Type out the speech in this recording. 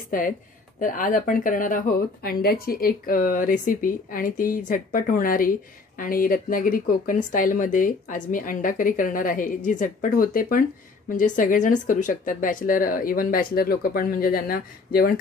आहेत. तर आज आपण करणार आहोत अंड्याची एक रेसिपी आणि ती झटपट होणारी आणि रत्नागिरी कोकण स्टाईलमध्ये आज मी अंडा करी करणार आहे, जी झटपट होते पण म्हणजे सगळेजणच करू शकतात, bachelor, even bachelor लोक पण, म्हणजे ज्यांना जेवण.